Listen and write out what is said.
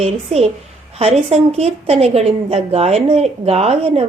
ಸೇರಿಸಿ ಹರಿಸಂಕೀರ್ತನೆಗಳಿಂದ ಗಾಯನ.